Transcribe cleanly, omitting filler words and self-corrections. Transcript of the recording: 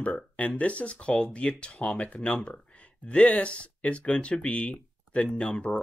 And this is called the atomic number. This is going to be the number